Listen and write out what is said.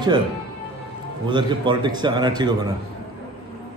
ওদেরকে পলিটিক্সে আনা ঠিক হবে না।